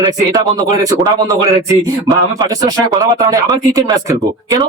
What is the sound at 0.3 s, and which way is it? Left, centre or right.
Speech, centre.